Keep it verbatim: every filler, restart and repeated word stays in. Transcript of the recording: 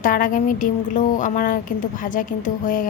তার আগে আমি ডিমগুলো আমার কিন্তু ভাজা কিন্তু হয়ে।